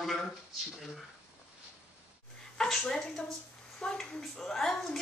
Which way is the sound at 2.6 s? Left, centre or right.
Centre.